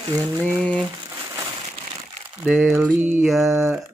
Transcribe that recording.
Ini Delia.